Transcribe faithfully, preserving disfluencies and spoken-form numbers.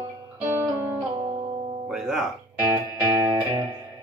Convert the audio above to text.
Like that.